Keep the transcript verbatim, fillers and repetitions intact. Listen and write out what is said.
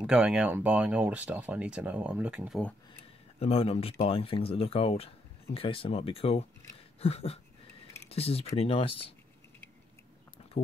Going out and buying older stuff, I need to know what I'm looking for. At the moment I'm just buying things that look old, in case they might be cool. This is pretty nice.